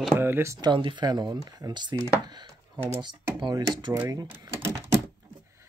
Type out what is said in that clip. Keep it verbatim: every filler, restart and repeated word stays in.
Uh, let's turn the fan on and see how much power is drawing.